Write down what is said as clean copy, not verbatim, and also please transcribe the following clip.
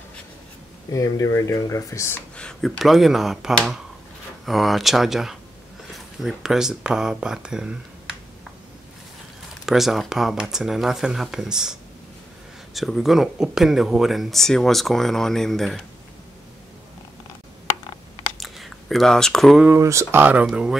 AMD Radeon graphics. We plug in our power or our charger. We press the power button. Press our power button and nothing happens. So we're going to open the hood and see what's going on in there. With our screws out of the way.